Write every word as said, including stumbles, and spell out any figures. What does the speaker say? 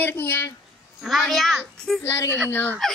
இருக்கீங்க? நல்லா இருக்கியா? நல்லா இருக்கீங்களா?